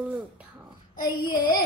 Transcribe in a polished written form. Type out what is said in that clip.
鹿头。哎呀！